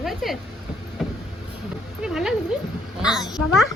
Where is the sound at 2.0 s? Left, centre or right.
Centre.